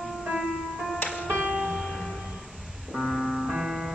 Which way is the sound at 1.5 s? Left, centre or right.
Centre.